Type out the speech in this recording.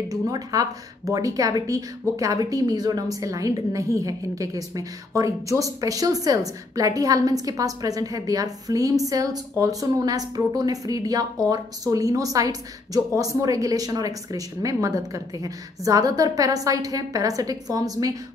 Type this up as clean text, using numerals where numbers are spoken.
Do not have body cavity, वो cavity mesoderm से lined नहीं है इनके केस में। और जो स्पेशल सेल्स प्लेटीहेल्मिन्थ्स के पास प्रेजेंट है, they are flame cells also known as protonephridia और सोलिनोसाइट्स, जो ऑस्मोरेगुलेशन और एक्सक्रीशन में मदद करते हैं। ज्यादातर पैरासाइट हैं, पैरासिटिक फॉर्म्स में।